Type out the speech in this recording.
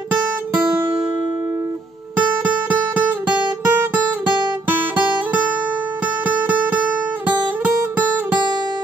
(no speech)